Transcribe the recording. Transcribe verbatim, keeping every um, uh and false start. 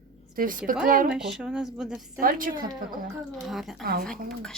Ти спекла руку? Сподіваємось, що у нас буде все Пальчика пекла? гарно. А, Вань, А, уколола. покажи.